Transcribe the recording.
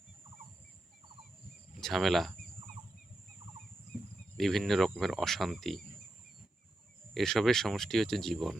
ঝামেলা, বিভিন্ন রকমের অশান্তি, এসবের সমষ্টি হচ্ছে জীবন।